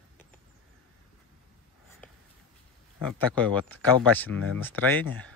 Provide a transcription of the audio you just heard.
Вот такое вот колбасенное настроение.